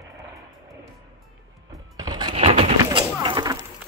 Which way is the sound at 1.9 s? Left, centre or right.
Centre.